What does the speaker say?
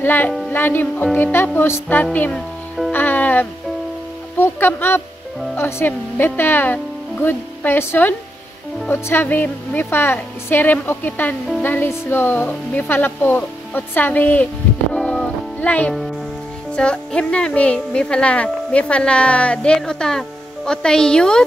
Lanim olketa fo statim, fo come up olsem better good person. Ota save mifala serem olketa knowledge lo mifala fo ota save lo laef. So hem nao mifala den ota youth.